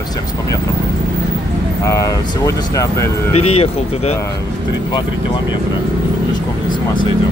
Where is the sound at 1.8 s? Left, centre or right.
Centre.